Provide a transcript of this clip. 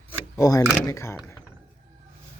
โอ้ ให้เหลืองนี่ขาด